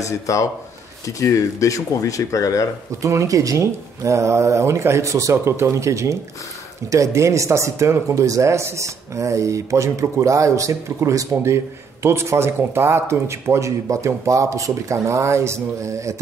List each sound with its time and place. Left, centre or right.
0.0 s speech: left
3.0 s speech: right